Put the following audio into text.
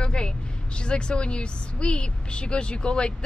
Okay. She's like, so when you sweep, she goes, you go like